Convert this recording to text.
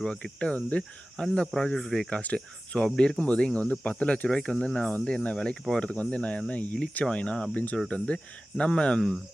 ரூபா கிட்ட வந்து அந்த ப்ராஜெக்டுடைய காஸ்ட்டு. ஸோ அப்படி இருக்கும்போது இங்கே வந்து 10 லட்ச ரூபாய்க்கு வந்து நான் வந்து என்ன விலைக்கு போகிறதுக்கு வந்து நான் என்ன இழிச்ச வாங்கினா அப்படின்னு சொல்லிட்டு வந்து நம்ம.